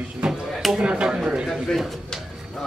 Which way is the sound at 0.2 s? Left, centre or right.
Centre.